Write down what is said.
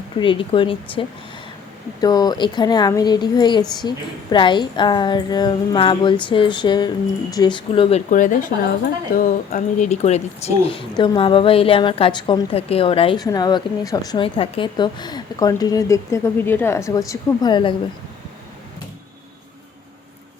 একটু রেডি করে নিচ্ছে। তো এখানে আমি রেডি হয়ে গেছি প্রায়, আর মা বলছে সে ড্রেসগুলো বের করে দেয় সোনা বাবা, তো আমি রেডি করে দিচ্ছি। তো মা বাবা এলে আমার কাজ কম থাকে, ওরাই সোনা বাবাকে নিয়ে সবসময় থাকে। তো কন্টিনিউ দেখতে থাকো ভিডিওটা, আশা করছি খুব ভালো লাগবে।